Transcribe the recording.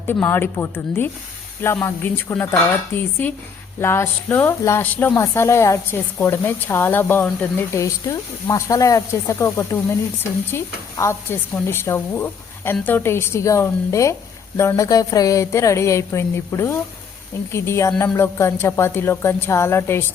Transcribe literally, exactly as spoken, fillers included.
మాడిపోతుంది. ఇలా మగ్గించుకున్న తర్వాత తీసి లాస్ట్లో లాస్ట్లో మసాలా యాడ్ చేసుకోవడమే, చాలా బాగుంటుంది టేస్ట్. మసాలా యాడ్ చేశాక ఒక టూ మినిట్స్ ఉంచి ఆఫ్ చేసుకోండి స్టవ్. ఎంతో టేస్టీగా ఉండే దొండకాయ ఫ్రై అయితే రెడీ అయిపోయింది. ఇప్పుడు ఇంక ఇది అన్నంలో కానీ చపాతీలో కానీ చాలా టేస్ట్.